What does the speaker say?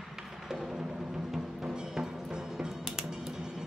(no speech)